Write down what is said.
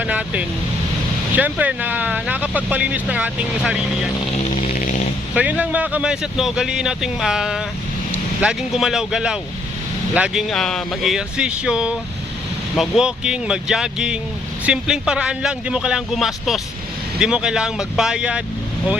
Natin. Siyempre, na nakakapagpalinis ng ating sarili yan. So yun lang mga ka-mindset, no, ugaliin natin laging gumalaw-galaw. Laging mag-ehersisyo, mag-walking, mag-jogging. Simpleng paraan lang, di mo kailangan gumastos. Di mo kailangan magbayad o.